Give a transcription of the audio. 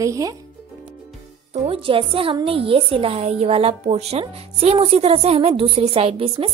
गई है। तो जैसे हमने ये सिला है ये वाला पोर्शन, सेम उसी तरह से हमें दूसरी साइड भी इसमें।